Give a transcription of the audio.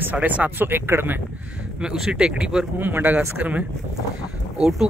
750 एकड़ में। मैं उसी टेकड़ी पर हूँ मडागास्कर में। O2।